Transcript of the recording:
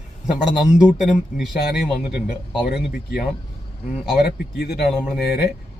നമ്മുടെ നന്ദൂട്ടനും നിഷാനയും വന്നിട്ടുണ്ട്. അപ്പൊ അവരെ ഒന്ന് പിക്ക് ചെയ്യണം. അവരെ പിക്ക് ചെയ്തിട്ടാണ് നമ്മൾ നേരെ